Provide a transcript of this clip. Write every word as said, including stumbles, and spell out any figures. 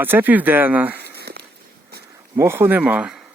А це південна. Моху нема.